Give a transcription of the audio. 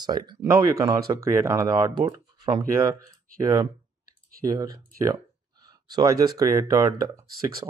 Side. Now you can also create another artboard from here, here, here, here. So I just created 6